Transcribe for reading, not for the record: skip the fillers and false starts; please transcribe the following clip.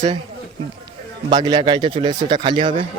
বাগিলার গাড়িটা চলে এসেছে, ওটা খালি হবে।